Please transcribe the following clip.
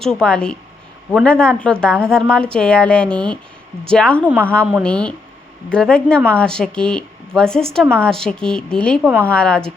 చూపాలి, ఉన్న దాంట్లో దాన ధర్మాలు చేయాలి అని జహ్ను మహాముని కృతజ్ఞ మహర్షికి, వశిష్ఠ మహర్షికి, దిలీప మహారాజుకి.